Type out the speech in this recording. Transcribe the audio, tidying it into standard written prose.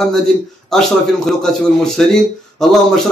محمد أشرف المخلوقات والمرسلين. اللهم اشرح.